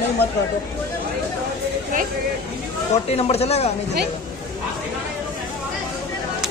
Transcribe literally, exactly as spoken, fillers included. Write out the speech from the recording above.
नहीं मत काटो। फोर्टी नंबर चलेगा? नहीं चलेगा।